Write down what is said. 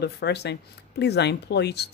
The first time, please I implore you to